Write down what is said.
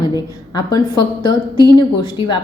आपण फक्त तीन गोष्टी.